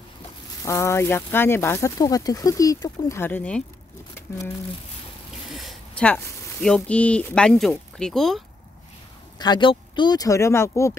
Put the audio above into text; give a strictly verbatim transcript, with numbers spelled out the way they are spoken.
아, 약간의 마사토 같은 흙이 조금 다르네. 음. 자, 여기 만족. 그리고 가격도 저렴하고.